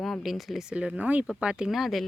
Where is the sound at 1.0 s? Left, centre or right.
Right.